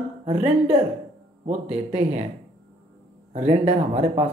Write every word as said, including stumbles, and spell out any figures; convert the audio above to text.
Render वो देते हैं। रेंडर हमारे पास।